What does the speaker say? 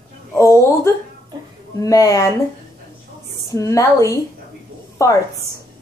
Old man smelly farts.